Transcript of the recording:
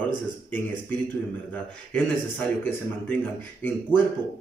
En espíritu y en verdad. Es necesario que se mantengan en cuerpo.